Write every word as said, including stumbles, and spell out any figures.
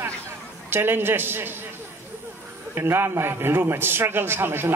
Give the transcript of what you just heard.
Challenges. Ram mai ru mai struggle sa mai.